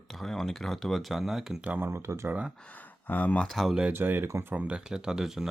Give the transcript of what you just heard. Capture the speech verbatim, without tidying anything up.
হয়। অনেকের হয়তো বা জানা, কিন্তু আমার মতো যারা মাথা উলায় যায় এরকম ফর্ম দেখলে তাদের জন্য।